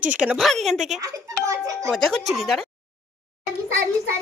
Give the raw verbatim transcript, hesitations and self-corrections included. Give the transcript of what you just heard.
কেন? ভাগ এখান থেকে। মজা করছিলি? দাঁড়া।